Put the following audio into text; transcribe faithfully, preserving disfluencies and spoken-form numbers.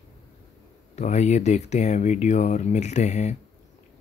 तो आइए देखते हैं वीडियो और मिलते हैं।